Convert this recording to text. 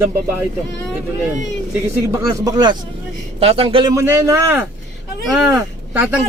Ng babae ito. Ito na yun. Sige, sige, baklas, baklas. Tatanggalin mo na yan, ha? Ah, tatanggalin.